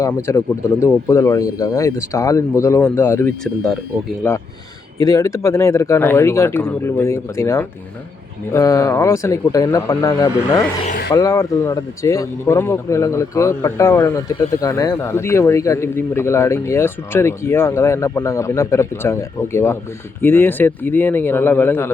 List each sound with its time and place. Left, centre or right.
0.0 s speech: centre
10.8 s speech: left
11.1 s speech: centre
20.2 s speech: centre